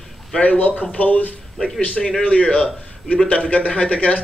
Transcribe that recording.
Very well composed. Like you were saying earlier, Librotraficante High Tech.